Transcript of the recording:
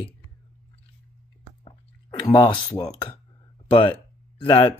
moss look, but that